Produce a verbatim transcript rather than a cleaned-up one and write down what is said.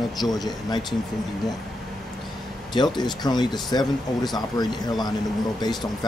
Georgia in nineteen forty-one. Delta is currently the seventh oldest operating airline in the world based on